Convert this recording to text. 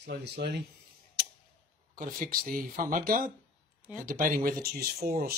Slowly, slowly. Got to fix the front mudguard. Yeah. Debating whether to use 4 or